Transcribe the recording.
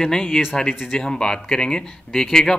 नहीं, ये सारी चीजें हम बात करेंगे। देखिएगा।